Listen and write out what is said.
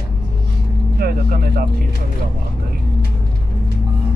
一係就跟你搭鐵去油麻地。